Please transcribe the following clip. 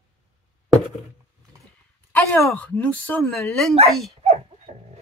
Alors, nous sommes lundi.